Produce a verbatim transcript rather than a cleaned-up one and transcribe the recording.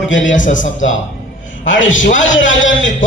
गेली असं समजा. आणि शिवाजी राजांनी.